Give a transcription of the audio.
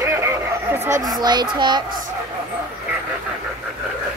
His head's latex.